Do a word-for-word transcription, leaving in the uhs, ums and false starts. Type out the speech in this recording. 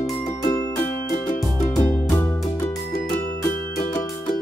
(no speech)